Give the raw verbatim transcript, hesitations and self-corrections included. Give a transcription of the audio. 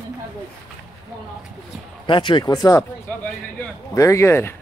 Patrick, what's up? What's up, buddy? How you doing? Very good.